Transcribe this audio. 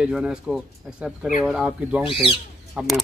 जो है ना इसको एक्सेप्ट करे और आपकी दुआओं से अपने।